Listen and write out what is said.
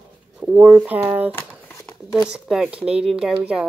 Warpath. That's that Canadian guy. We got.